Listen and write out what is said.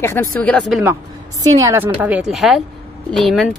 كيخدم essuie-glace بالماء، السينيالات من طبيعة الحال اليمين.